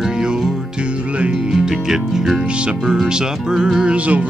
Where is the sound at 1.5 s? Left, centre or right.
Centre.